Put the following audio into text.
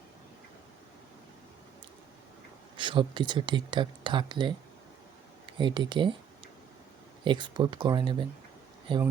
সব কিছু ঠিকঠাক থাকলে এটিকে এক্সপোর্ট করে নেবেন এবং।